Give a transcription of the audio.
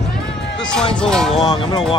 This line's a little long. I'm gonna walk.